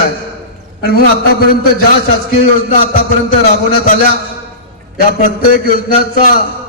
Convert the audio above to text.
आणि म्हणून आतापर्यंत ज्या शासकीय योजना आतापर्यंत राबवण्यात आल्या, या प्रत्येक योजनाचा.